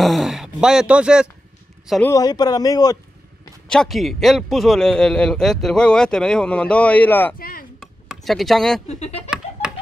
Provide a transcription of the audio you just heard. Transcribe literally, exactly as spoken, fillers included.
Vaya, entonces, saludos ahí para el amigo Chucky. Él puso el, el, el, este, el juego este, me dijo, me mandó ahí la Chucky Chan, eh.